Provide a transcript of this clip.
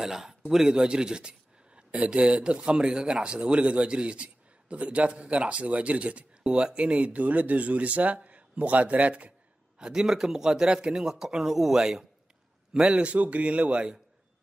Helaa weligeed waa jiri jirtay. Dee dad khamriga ka ganacsada weligeed waa jiri jirtay, dad jaadka ka ganacsada waa jiri jirtay. Waa inay dowladda zuulisaa muqaadaraadka. Haddii marka muqaadaraadka nin wax ka cunan uu waayo, meel la soo geliyin la waayo.